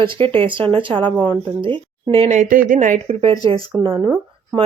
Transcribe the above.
రోజుకే టేస్ట్ అన్నది చాలా బాగుంటుంది. నేనైతే ఇది నైట్ ప్రిపేర్ చేసుకున్నాను.